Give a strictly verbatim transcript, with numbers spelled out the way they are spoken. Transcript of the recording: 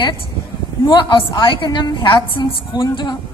Nur aus eigenem Herzensgrunde.